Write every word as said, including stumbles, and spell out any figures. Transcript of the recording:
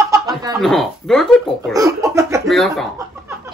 なあ、どういうことこれ。皆さん。